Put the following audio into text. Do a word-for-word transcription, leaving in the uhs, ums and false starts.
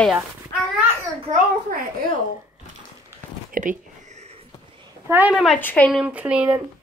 Yeah. I'm not your girlfriend, ew. Hippie. I am in my train room cleaning.